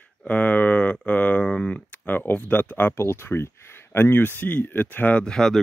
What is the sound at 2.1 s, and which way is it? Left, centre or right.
Speech, left.